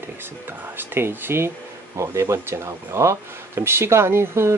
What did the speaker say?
되겠습니다. Stage 뭐 네 번째 나오고요. 좀 시간이.